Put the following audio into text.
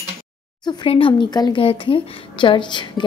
तो फ्रेंड हम निकल गए थे चर्च।